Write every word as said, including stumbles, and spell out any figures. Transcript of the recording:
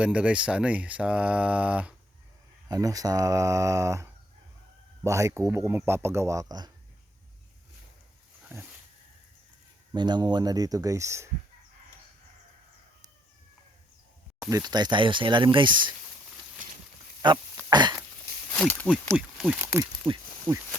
Ganda guys sa ano eh, sa ano sa bahay kubo kung magpapagawa ka. Ayan. May nanguha na dito guys. Dito tayo tayo sa ilalim guys. Up. Ah. Uy, uy, uy, uy, uy, uy, uy.